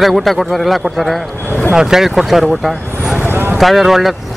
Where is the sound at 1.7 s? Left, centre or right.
Centre.